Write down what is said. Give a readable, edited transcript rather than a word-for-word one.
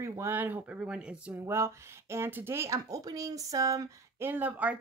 Everyone, hope everyone is doing well. And today I'm opening some Inloveart